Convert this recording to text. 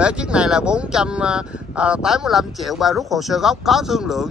Chiếc này là 485 triệu, ba rút hồ sơ gốc, có thương lượng.